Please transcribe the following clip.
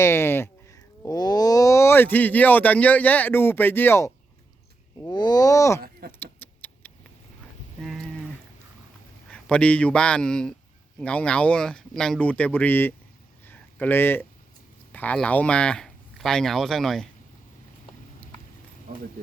โอ้ย ที่เยี่ยวตั้งเยอะแยะดูไปเยี่ยว โอ้ พอดีอยู่บ้าน เหงาเหงาๆนั่งดูเตบุรี ก็เลย ผาเหลามาคลายเหงาสักหน่อย เอาไป